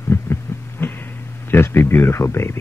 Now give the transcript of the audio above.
Just be beautiful, baby.